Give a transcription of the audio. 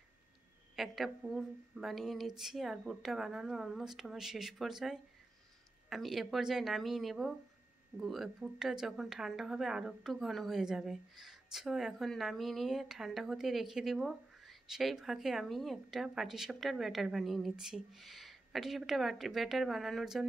একটা পুর বানিয়ে নিচ্ছি, আর পুরটা বানানো অলমোস্ট আমার শেষ পর্যায়ে। আমি এ পর্যায়ে নামিয়ে নেব। পুরটা যখন ঠান্ডা হবে আরও একটু ঘন হয়ে যাবে। সো এখন নামিয়ে নিয়ে ঠান্ডা হতে রেখে দিব। সেই ফাঁকে আমি একটা পাটিসাপটার ব্যাটার বানিয়ে নিচ্ছি। পাটিসাপটা ব্যাটার বানানোর জন্য।